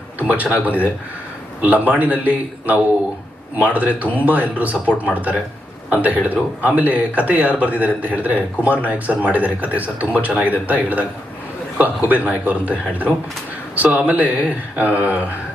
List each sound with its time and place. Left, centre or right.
0.2 s a man's voice: right
1.6 s speech: right